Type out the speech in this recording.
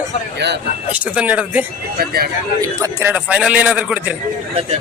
ಎಷ್ಟು ತನ ನಡೀತೈತಿ? 22. ಫೈನಲ್ ಏನಾದ್ರು ಕೊಡ್ತೀರಿ?